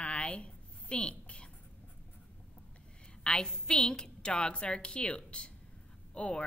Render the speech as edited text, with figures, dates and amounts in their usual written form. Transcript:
I think. I think dogs are cute. Or